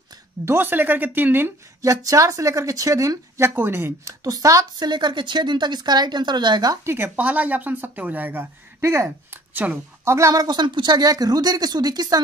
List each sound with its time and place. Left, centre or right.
0.5 s speech: right
1.8 s speech: right
4.8 s speech: right
6.9 s speech: right
8.8 s speech: right
9.5 s a woman's voice: right
10.0 s speech: right